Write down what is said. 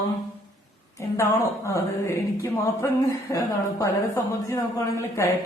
എന്താണോ അത് എനിക്ക് മാത്രം അതാണ്. പലരെ സംബന്ധിച്ച് നോക്കുകയാണെങ്കിൽ.